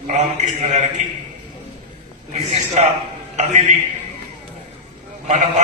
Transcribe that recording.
రామకృష్ణ గారికి, విశిష్ట అతిథి మన.